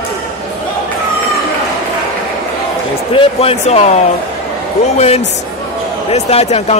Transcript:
It's 3 points all. Who wins this tight encounter?